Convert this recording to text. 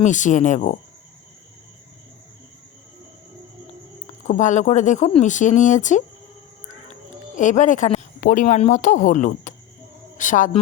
মিশিয়ে নেব। খুব ভালো করে দেখুন মিশিয়ে নিয়েছি। এবার এখানে পরিমাণ মতো হলুদ, স্বাদ।